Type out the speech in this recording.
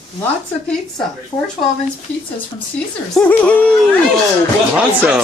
Lots of pizza. 4 12-inch pizzas from Caesars. Oh, awesome.